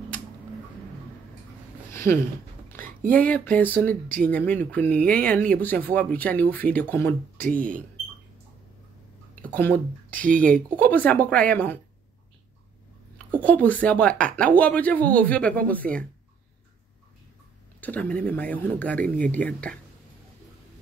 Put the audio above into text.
Yɛn yɛ pɛn so no deɛ, Nyame nokorɛ ni, yɛn a ne yɛabusuafoɔ wɔ aburokyi a ne yɛwɔ fie deɛ, kɔm de yɛn. Kɔm de yɛn. Wokɔ bosea bɔ koraa yɛ ma wo. Wokɔ bosea bɔ a, na wo aburokyifoɔ wɔ fie bɛpɛ bosea. Tɔ da me ne me ma yɛhono gari ne yɛdi ada.